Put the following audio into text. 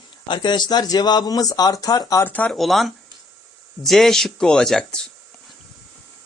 Arkadaşlar cevabımız artar artar olan C şıkkı olacaktır.